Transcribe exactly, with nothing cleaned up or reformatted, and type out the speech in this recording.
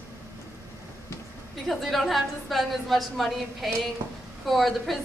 Because we don't have to spend as much money paying for the prisoners.